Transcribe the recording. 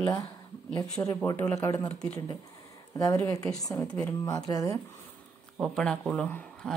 Luxury ബോട്ടുകളൊക്കെ അവിടെ നിർത്തിയിട്ടുണ്ട്. അത് അവർ വെക്കേഷൻ സമയത്ത് വരുമ്പോൾ മാത്രമേ അത് ഓപ്പൺ ആക്കുള്ളൂ.